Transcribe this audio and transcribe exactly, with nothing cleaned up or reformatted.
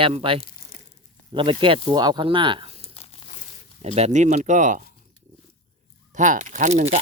มไป แล้วไปแก้ตัวเอาข้างหน้า ไอ้แบบนี้มันก็ ถ้าครั้งหนึ่งก็